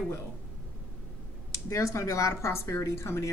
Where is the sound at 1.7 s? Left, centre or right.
Left.